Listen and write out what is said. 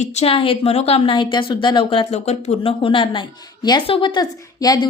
इच्छा आहेत, मनोकामना आहेत, त्यासुद्धा लवकरात लवकर पूर्ण होणार नाही. यासोबतच या